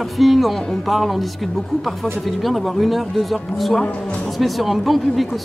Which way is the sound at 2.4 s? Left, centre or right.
Centre.